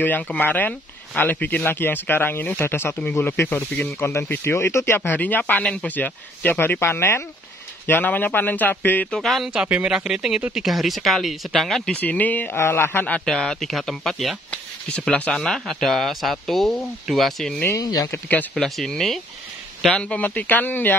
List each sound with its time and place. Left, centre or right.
0.0 s a man's voice: left
9.1 s speech: centre
9.5 s speech: centre
11.9 s a man's voice: centre
13.0 s speech: centre
14.5 s speech: centre
17.8 s speech: left
18.6 s speech: centre
19.9 s speech: centre